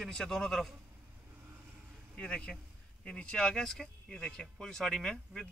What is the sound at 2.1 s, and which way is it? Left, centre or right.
Speech, centre.